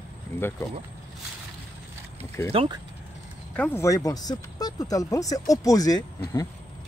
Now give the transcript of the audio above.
D'accord. Ok. Donc, quand vous voyez, bon, c'est pas totalement, c'est opposé.